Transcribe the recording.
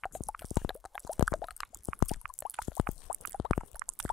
(no speech)